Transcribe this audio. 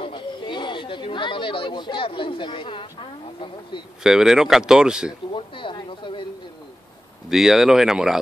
Ella tiene una manera de voltearla y se ve. Febrero 14. Tú volteas y no se ve el Día de los Enamorados.